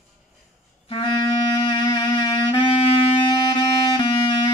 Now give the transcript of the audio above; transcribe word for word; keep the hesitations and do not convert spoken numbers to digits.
(no speech)